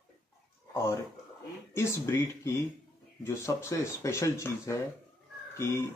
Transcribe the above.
और इस ब्रीड की जो सबसे स्पेशल चीज़ है कि